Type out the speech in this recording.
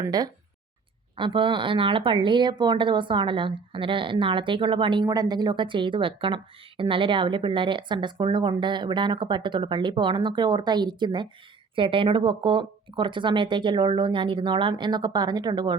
ഉണ്ട്. അപ്പോൾ നാളെ പള്ളിയിൽ പോകേണ്ട ദിവസമാണല്ലോ. അന്നേരം നാളത്തേക്കുള്ള പണിയും കൂടെ എന്തെങ്കിലുമൊക്കെ ചെയ്ത് വെക്കണം. എന്നാലേ രാവിലെ പിള്ളേരെ സൺഡേ സ്കൂളിന് കൊണ്ട് വിടാനൊക്കെ പറ്റത്തുള്ളൂ. പള്ളിയിൽ പോകണം എന്നൊക്കെ ഓർത്താണ് ഇരിക്കുന്നത്. ചേട്ടനോട് പൊക്കോ, കുറച്ച് സമയത്തേക്കല്ലേ ഉള്ളൂ, ഞാൻ ഇരുന്നോളാം എന്നൊക്കെ പറഞ്ഞിട്ടുണ്ട്.